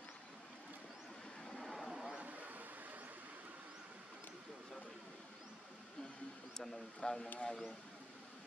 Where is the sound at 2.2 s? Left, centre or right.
Right.